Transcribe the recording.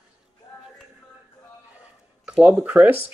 Club crest.